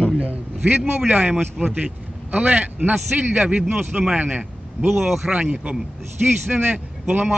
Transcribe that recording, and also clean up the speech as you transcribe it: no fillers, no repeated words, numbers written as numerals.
Відмовляємось платити. Але насилля відносно мене було охранником здійснене, поламав.